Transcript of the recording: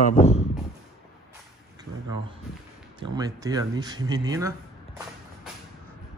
Que legal. Tem uma ET ali feminina.